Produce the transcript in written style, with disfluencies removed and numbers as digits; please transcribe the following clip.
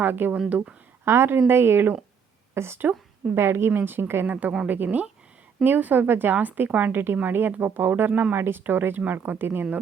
ಹಾಗೆ ಒಂದು 6ರಿಂದ 7 ಅಷ್ಟು ಬ್ಯಾಡಗಿ ಮೆಣಸಿನ್ಕಾಯಿನ ತೊಗೊಂಡಿದ್ದೀನಿ. ನೀವು ಸ್ವಲ್ಪ ಜಾಸ್ತಿ ಕ್ವಾಂಟಿಟಿ ಮಾಡಿ ಅಥವಾ ಪೌಡರ್ನ ಮಾಡಿ ಸ್ಟೋರೇಜ್ ಮಾಡ್ಕೊತೀನಿ ಅನ್ನೋರು.